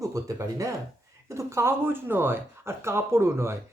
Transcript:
করতে পারি না। এ তো কাগজ নয় আর কাপড়ও নয়।